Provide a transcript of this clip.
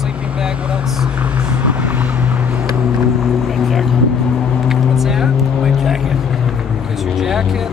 Sleeping bag, what else? My jacket. What's that? My jacket. Okay, so your jacket.